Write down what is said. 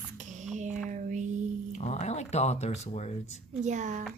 Scary. Oh, I like the author's words. Yeah.